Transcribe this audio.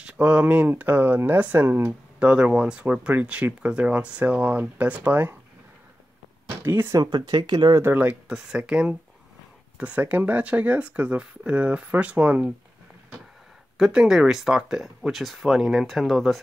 Well, I mean, NES and the other ones were pretty cheap because they're on sale on Best Buy. These in particular, they're like the second batch, I guess, because the first one, good thing they restocked it, which is funny. Nintendo doesn't.